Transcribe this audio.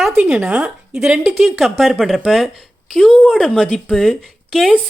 பார்த்தீங்கன்னா இது ரெண்டுத்தையும் கம்பேர் பண்ணுறப்ப கியூவோட மதிப்பு கேசி.